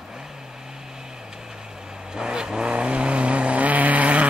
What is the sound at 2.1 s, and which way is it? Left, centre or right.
Vehicle, centre.